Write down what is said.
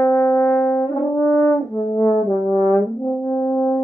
(no speech)